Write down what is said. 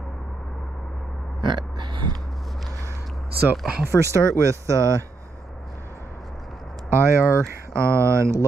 All right. So I'll first start with IR on